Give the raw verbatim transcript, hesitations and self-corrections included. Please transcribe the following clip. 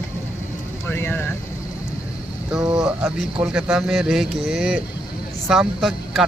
बढ़िया रहा। तो अभी कोलकाता में रह के शाम तक।